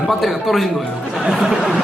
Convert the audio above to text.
배터리가 떨어진 거예요.